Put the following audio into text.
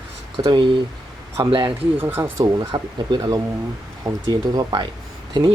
ก็จะมีความแรงที่ค่อนข้างสูงนะครับ ในปืนอารมณ์ของจีนทั่วๆไป ทีนี้